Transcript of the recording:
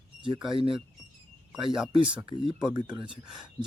જે કાંઈને કાંઈ આપી શકે એ પવિત્ર છે.